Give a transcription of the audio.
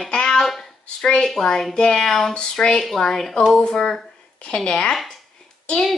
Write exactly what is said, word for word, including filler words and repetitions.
Out, straight line down, straight line over, connect. In.